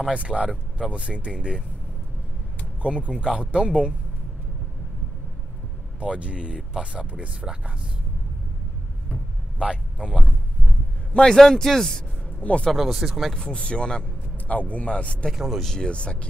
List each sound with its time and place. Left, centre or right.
0.1 s speech: right
2.8 s speech: right
3.1 s speech: centre
5.9 s speech: right
9.6 s speech: right
11.1 s speech: centre
12.4 s a man's voice: left
12.7 s speech: centre
13.3 s speech: centre
14.5 s speech: left
15.3 s speech: centre
15.8 s speech: left